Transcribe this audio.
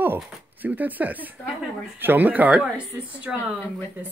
Oh, see what that says. Star Wars. Show them the card. The force is strong with this.